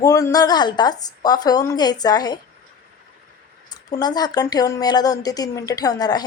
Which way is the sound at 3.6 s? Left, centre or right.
Centre.